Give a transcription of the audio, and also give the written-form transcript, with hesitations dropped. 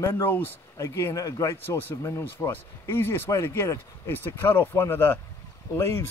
Minerals, again, a great source of minerals for us. Easiest way to get it is to cut off one of the leaves.